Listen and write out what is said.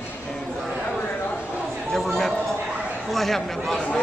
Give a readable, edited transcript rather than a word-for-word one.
And never met, well, I have met a lot of